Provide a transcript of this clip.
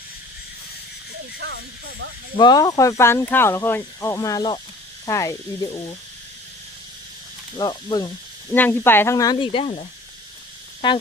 บ่ ค่อยปั้นข้าวแล้วค่อยออกมาเลาะถ่ายวิดีโอ เลาะเบิ่ง ยังสิไปทางนั้นอีกได้หั่นใด ทาง